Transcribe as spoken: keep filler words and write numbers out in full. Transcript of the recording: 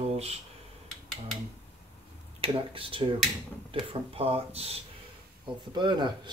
Um, connects to different parts of the burner.